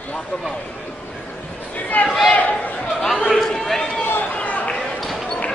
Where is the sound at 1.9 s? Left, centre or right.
Left.